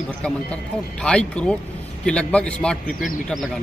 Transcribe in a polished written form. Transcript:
भर का मंत्र था और 2.5 करोड़ के लगभग smart prepaid meter लगाने।